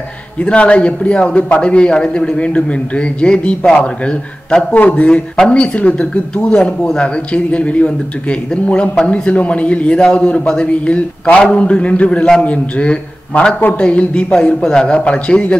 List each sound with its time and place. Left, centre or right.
0.4 s a man's voice: left
4.7 s a man's voice: left
5.0 s a man's voice: left